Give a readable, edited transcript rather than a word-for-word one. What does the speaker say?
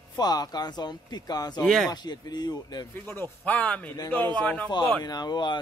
Fork and some pick and some machete for the youth them. We go to farming. We don't want no gun. And we want